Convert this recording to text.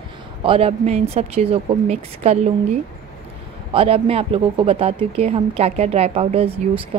और अब मैं इन सब चीज़ों को मिक्स कर लूँगी। और अब मैं आप लोगों को बताती हूँ कि हम क्या क्या dry powders use कर।